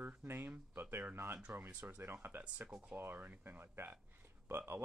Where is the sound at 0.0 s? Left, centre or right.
Right.